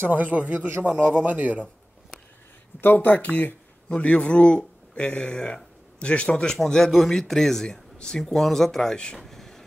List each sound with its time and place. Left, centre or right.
0.0 s a man's voice: right
2.8 s speech: left; by 6.6 s centre
6.9 s a man's voice: centre
9.2 s a sound: centre